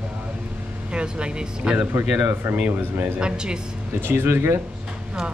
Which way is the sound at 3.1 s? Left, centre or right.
Centre.